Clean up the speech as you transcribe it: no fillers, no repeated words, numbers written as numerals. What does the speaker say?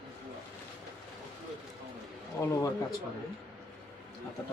All over কাজ করা, হাতাটা।